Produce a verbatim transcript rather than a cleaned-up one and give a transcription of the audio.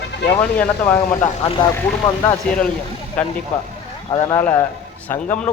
எவனும் என்னத்தை வாங்க மாட்டான். அந்த குடும்பம் தான் சீரழியும் கண்டிப்பாக. அதனால் சங்கம்னு.